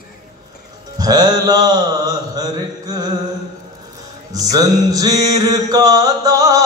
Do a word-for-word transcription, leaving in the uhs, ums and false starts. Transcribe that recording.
फैला हर एक जंजीर का।